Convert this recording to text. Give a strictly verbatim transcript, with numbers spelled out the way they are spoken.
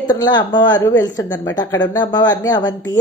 క్షేత్రంలో అమ్మవారు వెలుస్తుందనమాట. అక్కడ ఉన్న అమ్మవారిని అవంతి.